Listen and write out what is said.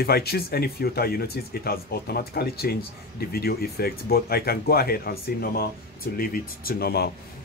If I choose any filter, you notice it has automatically changed the video effect, but I can go ahead and say normal to leave it to normal.